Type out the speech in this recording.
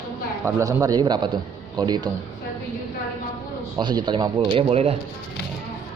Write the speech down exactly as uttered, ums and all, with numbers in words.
empat belas lembar, jadi berapa tuh kalau dihitung? Satu juta lima puluh. Oh, sejuta lima puluh. Ya boleh dah.